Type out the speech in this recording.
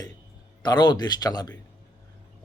তারাও দেশ চালাবে।